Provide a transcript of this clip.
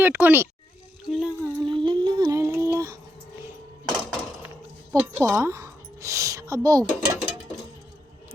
పెట్టుకొని. పప్పు అబ్బో.